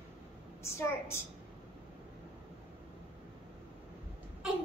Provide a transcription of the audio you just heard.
Start. And